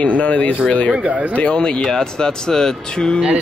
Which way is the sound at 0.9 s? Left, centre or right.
Right.